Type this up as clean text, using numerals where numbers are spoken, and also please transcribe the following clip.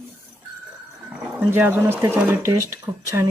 म्हणजे अजूनच त्याच्यावर टेस्ट खूप छान.